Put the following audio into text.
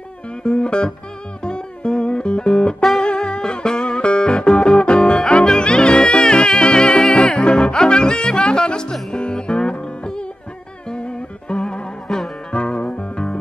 I believe I understand.